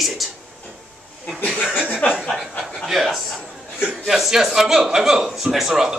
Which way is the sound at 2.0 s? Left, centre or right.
Left.